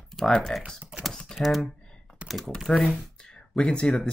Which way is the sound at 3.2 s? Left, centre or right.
Centre.